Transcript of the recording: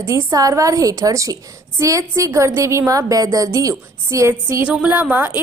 સારવાર હેઠળ છે. સીએચસી ગણદેવીમાં 2 દર્દીઓ, સીએચસી રૂમલામાં.